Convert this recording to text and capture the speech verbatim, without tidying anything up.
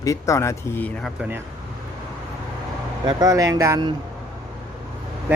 ลิตรต่อนาทีนะครับตัวเนี้ย แล้วก็แรงดัน